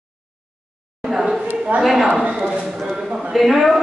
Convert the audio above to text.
Bueno, de nuevo.